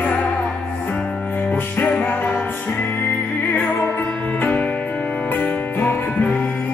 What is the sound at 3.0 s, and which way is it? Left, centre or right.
Music, left.